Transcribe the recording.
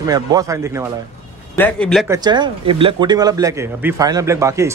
में बहुत फाइन दिखने वाला है। ब्लैक, ये ब्लैक कच्चा है, ये ब्लैक कोटिंग वाला ब्लैक है, अभी फाइनल ब्लैक बाकी है।